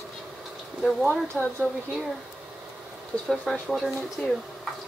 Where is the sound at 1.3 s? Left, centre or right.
Centre.